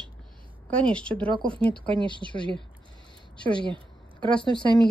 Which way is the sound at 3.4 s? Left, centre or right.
Centre.